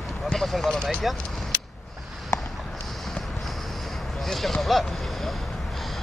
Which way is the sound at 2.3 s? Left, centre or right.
Left.